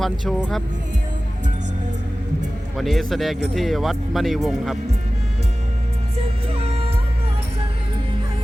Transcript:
พันโชว์ครับ วันนี้แสดงอยู่ที่วัดมณีวงศ์ครับ